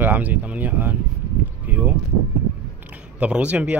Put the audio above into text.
العام زي 8 and PO. The proposition P.